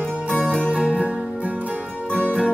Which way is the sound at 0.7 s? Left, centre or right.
Right.